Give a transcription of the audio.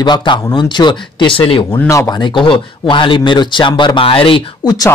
अधिवक्ता हुनुहुन्थ्यो, त्यसैले हुन्न भनेको हो। उहाँले मेरो च्याम्बरमा आएरै उच्च।